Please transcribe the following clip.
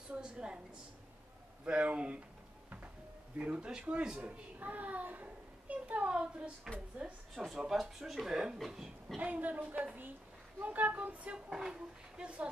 Pessoas grandes? Vão ver outras coisas. Ah, então há outras coisas? São só para as pessoas grandes. Ainda nunca vi. Nunca aconteceu comigo. Eu só